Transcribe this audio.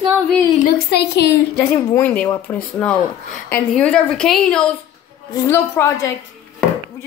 Snow really looks like him. Justin ruined it while putting snow. And here's our volcanoes. There's no project. We